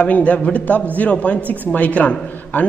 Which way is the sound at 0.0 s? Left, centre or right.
Left.